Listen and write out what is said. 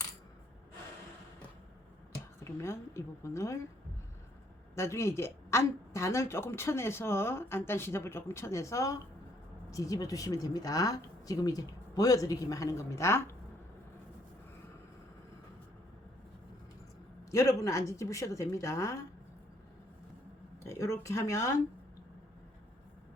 자, 그러면 이 부분을 나중에 이제 단을 조금 쳐내서, 안단 시접을 조금 쳐내서 뒤집어 주시면 됩니다. 지금 이제 보여드리기만 하는 겁니다. 여러분은 안 뒤집으셔도 됩니다. 자, 이렇게 하면.